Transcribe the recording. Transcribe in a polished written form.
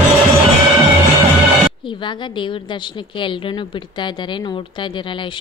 ಇವಾಗ ದೇವ್ರ ದರ್ಶನಕ್ಕೆ ಎಲ್ಲರೂ ಬಿಡ್ತಾ ಇದ್ದಾರೆ. ನೋಡ್ತಾ ಇದ್ದೀರಲ್ಲ.